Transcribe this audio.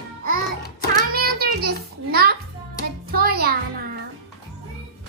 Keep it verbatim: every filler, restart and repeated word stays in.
Uh, Charmander just knocked Victoria out.